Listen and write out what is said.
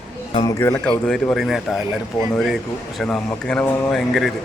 നമുക്കിതെല്ലാം കൗതുകമായിട്ട് പറയുന്ന കേട്ടാ, എല്ലാവരും പോകുന്നവരേക്കും. പക്ഷെ നമുക്കിങ്ങനെ പോകുമ്പോൾ ഭയങ്കര ഇത്.